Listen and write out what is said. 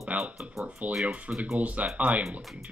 Out the portfolio for the goals that I am looking to